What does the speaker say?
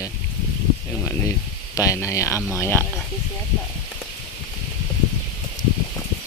Wb mam li pais na yom, mog yom.